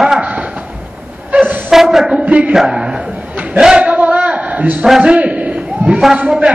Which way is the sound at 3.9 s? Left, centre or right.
Right.